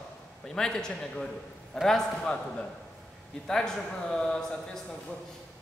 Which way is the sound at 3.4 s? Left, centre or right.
Centre.